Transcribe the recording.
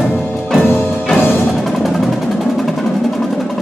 (no speech)